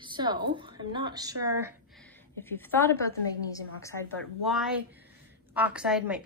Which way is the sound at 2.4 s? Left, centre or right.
Centre.